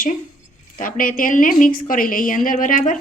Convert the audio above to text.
તો આપણે તેલને મિક્સ કરી લઈએ અંદર બરાબર.